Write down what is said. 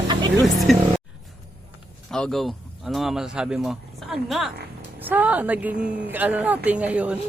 Ayusin. Oh, go. Ano nga masasabi mo? Saan nga? Sa naging ano natin ngayon.